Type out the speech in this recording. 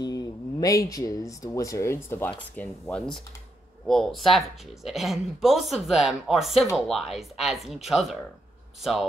Mages, the wizards, the black-skinned ones, well, savages, and both of them are civilized as each other. So.